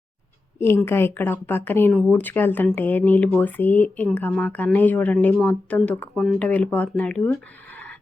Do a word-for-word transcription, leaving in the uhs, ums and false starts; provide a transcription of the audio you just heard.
ఇంకా ఇక్కడ ఒక పక్క నేను ఊడ్చుకెళ్తుంటే నీళ్ళు పోసి, ఇంకా మా కన్నయ్య చూడండి మొత్తం తొక్కుకుంటూ వెళ్ళిపోతున్నాడు.